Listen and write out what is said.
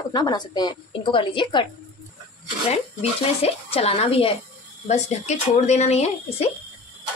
उतना बना सकते हैं। इनको कर लीजिए कट। फ्रेंड बीच में इसे चलाना भी है, बस ढक के छोड़ देना नहीं है इसे।